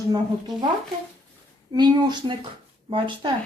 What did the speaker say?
Можна готувати. Менюшник, бачите?